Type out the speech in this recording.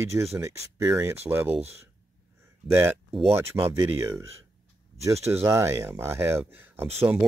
Ages and experience levels that watch my videos, just as I am. I'm somewhere.